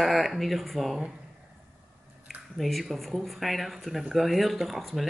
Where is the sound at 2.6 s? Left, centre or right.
Centre.